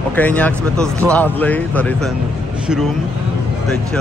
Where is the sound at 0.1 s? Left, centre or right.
Centre.